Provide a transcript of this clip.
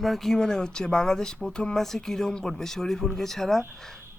আপনার কি মনে হচ্ছে বাংলাদেশ প্রথম ম্যাচে কীরকম করবে শরীফুলকে ছাড়া?